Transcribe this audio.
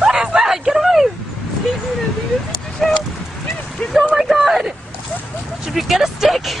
What is that? Get away! Oh my god! Should we get a stick?